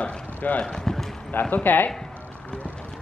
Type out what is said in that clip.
Good. That's okay.